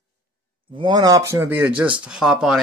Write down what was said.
One option would be to just hop on